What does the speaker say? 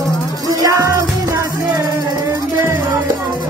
Iya mina sembe.